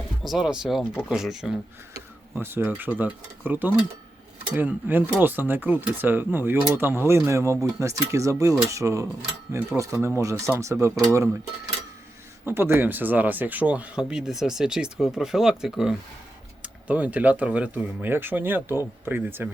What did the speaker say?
Зараз я вам покажу чому. Ось якщо так крутануть, він просто не крутиться. Ну, його там глиною, мабуть, настільки забило, що він просто не може сам себе провернути. Ну, подивимося зараз, якщо обійдеться все чисткою профілактикою, то вентилятор врятуємо. Якщо ні, то прийдеться.